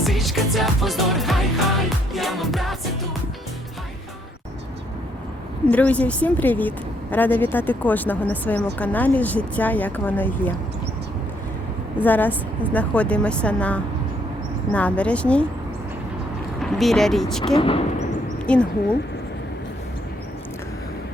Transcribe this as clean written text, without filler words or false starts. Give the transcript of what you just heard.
Zici că ți-a fost dor, hai, hai, ia-mă în brațe tu. Друзі, всім привіт! Рада вітати кожного на своєму каналі «Життя, як воно є». Зараз знаходимося на набережній біля річки Інгул.